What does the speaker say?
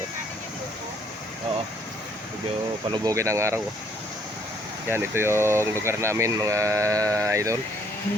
Oo. Medyo palubogin ang araw. Oh. Yan, ito yung lugar namin, mga idol.